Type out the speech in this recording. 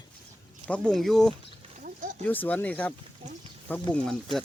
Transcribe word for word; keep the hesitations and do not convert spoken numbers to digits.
ผักบุ้งอยู่ อยู่สวนนี่ครับ ผักบุ้งมันเกิด